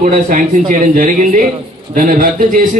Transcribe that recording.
కూడా శాంక్షన్ చేయడం జరిగింది. దాన్ని రద్దు చేసి.